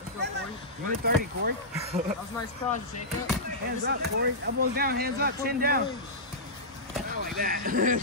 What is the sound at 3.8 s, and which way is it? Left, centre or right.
Speech, right.